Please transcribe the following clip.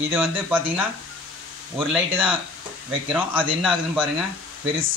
இது வந்து பார்த்திங்கன்னா ஒரு லைட்டு தான் வைக்கிறோம். அது என்ன ஆகுதுன்னு பாருங்கள், பெருசாக.